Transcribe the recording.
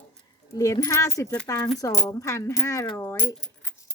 เหรียญ50สตางค์2,500